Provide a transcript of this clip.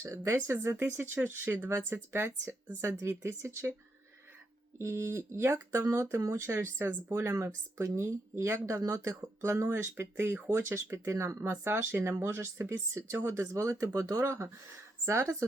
10 за 1000 чи 25 за 2000? І як давно ти мучаєшся з болями в спині? І як давно ти плануєш піти і хочеш піти на масаж і не можеш собі цього дозволити, бо дорого? Зараз.